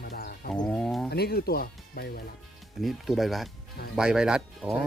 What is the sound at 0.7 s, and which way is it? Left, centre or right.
Speech, centre.